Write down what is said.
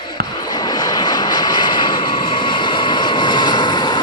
(no speech)